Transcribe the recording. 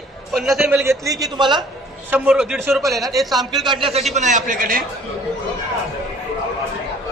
50 ml घेतली की तुम्हाला 100, 150 रुपये येणार. हे चामखीळ काढण्यासाठी पण आहे आपल्याकडे.